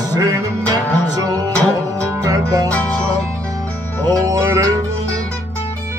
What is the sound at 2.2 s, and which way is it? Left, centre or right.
Music, right.